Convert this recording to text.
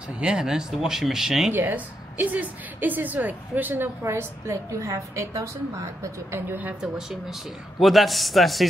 So yeah, there's the washing machine. Yes. Is this like reasonable price? Like you have 8,000 baht, but you have the washing machine. Well, that's